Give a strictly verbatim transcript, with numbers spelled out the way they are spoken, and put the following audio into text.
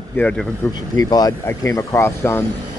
You know, different groups of people. I, I came across some.